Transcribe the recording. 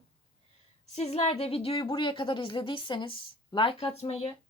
Sizler de videoyu buraya kadar izlediyseniz like atmayı,